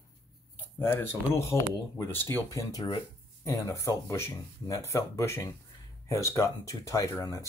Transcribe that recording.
That is a little hole with a steel pin through it and a felt bushing. And that felt bushing has gotten too tight around that